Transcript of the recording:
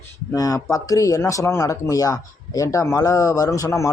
பக்ரி என்ன சொன்னாலும் நடக்கும் ஐயா, என்கிட்ட மழை வரும்னு சொன்னால் மழை.